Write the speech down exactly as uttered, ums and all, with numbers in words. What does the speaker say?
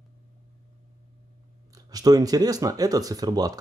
Что интересно, этот циферблат,